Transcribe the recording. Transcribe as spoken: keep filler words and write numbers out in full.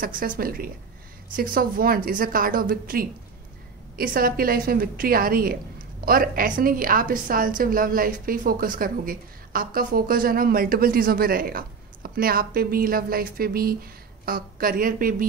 Success मिल रही है। Six of Wands is a card of victory. इस साल आपकी लाइफ में विक्ट्री आ रही है और ऐसा नहीं कि आप इस साल सिर्फ लव लाइफ पे ही फोकस करोगे, आपका फोकस जो है ना मल्टीपल चीज़ों पे रहेगा, अपने आप पे भी, लव लाइफ पे भी, करियर पे भी।